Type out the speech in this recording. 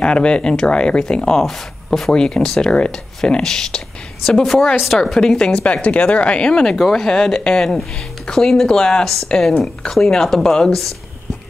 Out of it and dry everything off before you consider it finished. So before I start putting things back together, I am going to go ahead and clean the glass and clean out the bugs.